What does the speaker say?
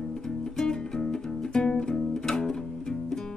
(no speech)